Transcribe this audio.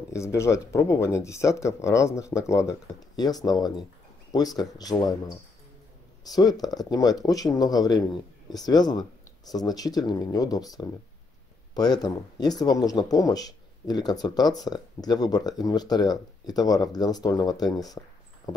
Избежать пробования десятков разных накладок и оснований в поисках желаемого. Все это отнимает очень много времени и связано со значительными неудобствами. Поэтому, если вам нужна помощь или консультация для выбора инвентаря и товаров для настольного тенниса,